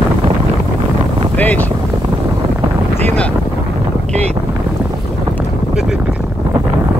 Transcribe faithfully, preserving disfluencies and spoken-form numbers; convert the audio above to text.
Рейч, Дина, Кейт.